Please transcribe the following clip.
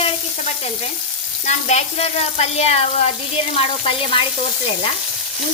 ಹೇಳಕ್ಕೆ ಇಷ್ಟಪಡ್ತೇನೆ ಫ್ರೆಂಡ್ಸ್, ನಾನು ಬ್ಯಾಚುಲರ್ ಪಲ್ಯ, ದಿಢೀರ್ನೆ ಮಾಡೋ ಪಲ್ಯ ಮಾಡಿ ತೋರಿಸಲೇ ಇಲ್ಲ.